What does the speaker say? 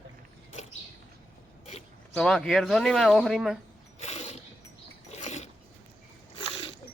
તો માં ઘેર છો નહીં, માં ઓહરીમાં.